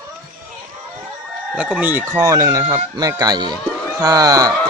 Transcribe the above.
แล้วก็มีอีกข้อหนึ่งนะครับ แม่ไก่ถ้า